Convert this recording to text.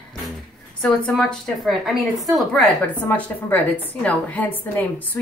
So it's a much different, I mean, it's still a bread, but it's a much different bread. It's, you know, hence the name.